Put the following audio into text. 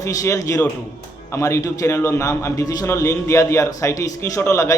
Official 02 আমার YouTube চ্যানেলর নাম। আমি ডিসক্রিপশনর লিঙ্ক দিয়া দিয়ার, সাইডে স্ক্রিনশটও লাগাই।